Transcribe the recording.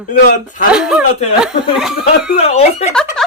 근데 다른 분 같아. 항상 어색.